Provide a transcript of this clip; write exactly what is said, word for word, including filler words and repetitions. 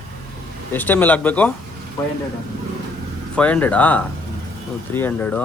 ಎಷ್ಟು M L ಹಾಕಬೇಕು? Five hundred. Five ಹಂಡ್ರೆಡಾ? Three hundred.